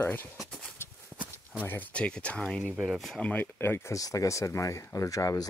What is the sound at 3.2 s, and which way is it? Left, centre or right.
Speech, left.